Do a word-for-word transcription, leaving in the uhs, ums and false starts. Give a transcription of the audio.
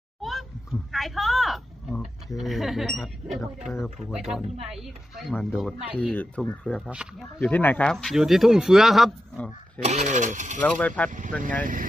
ขายท่อ โอเคใบพัดดรภูวดล มาโดดที่ทุ่งเฟือครับ อยู่ที่ไหนครับ อยู่ที่ทุ่งเฟือครับ โอเค แล้วใบพัดเป็นไง